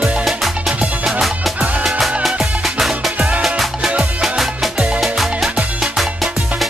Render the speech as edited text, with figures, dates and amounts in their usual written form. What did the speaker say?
(no speech)